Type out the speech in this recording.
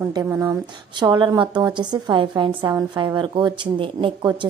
మనం షోల్డర్ మొత్తం వచ్చేసి 5.75 వరకు వచ్చింది. నెక్ వచ్చేసి.